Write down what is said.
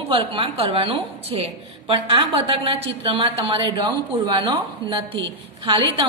હોમવર્કમાં કરવાનું છે, પણ આ બતકના ચિત્રમાં તમારે રંગ પૂરવાનો નથી, ખાલી.